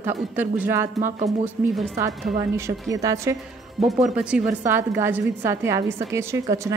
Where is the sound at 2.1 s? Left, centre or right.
Centre.